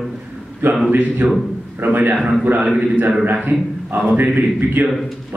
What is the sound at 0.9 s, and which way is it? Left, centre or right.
A man's voice, right.